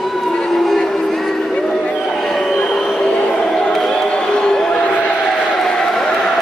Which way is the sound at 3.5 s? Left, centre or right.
Centre.